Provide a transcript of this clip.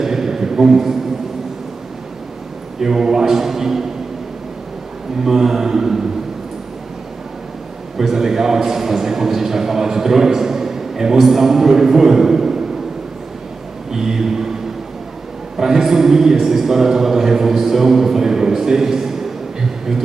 Abrir para perguntas, eu acho que uma coisa legal de se fazer quando a gente vai falar de drones é mostrar um drone voando. E para resumir essa história toda da revolução que eu falei para vocês, eu